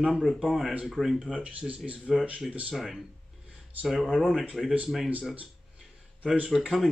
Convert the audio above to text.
Number of buyers agreeing purchases is virtually the same. So ironically, this means that those who are coming